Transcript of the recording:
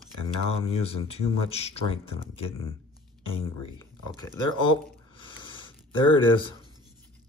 And now I'm using too much strength and I'm getting angry. Okay, there, oh, there it is.